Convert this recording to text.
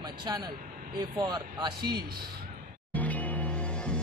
My channel A for Ashish.